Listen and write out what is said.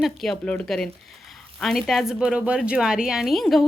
नक्की अपलोड करेन. आणि त्याचबरोबर ज्वारी आणि गहू.